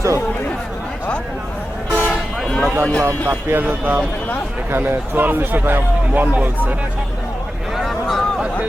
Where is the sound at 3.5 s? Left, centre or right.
Right.